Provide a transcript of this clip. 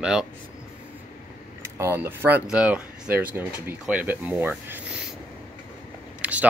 Out. On the front, though, there's going to be quite a bit more.